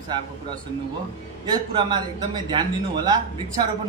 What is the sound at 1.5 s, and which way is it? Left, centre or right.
Speech, centre.